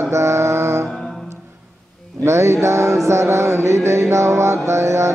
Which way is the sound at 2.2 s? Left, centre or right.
Right.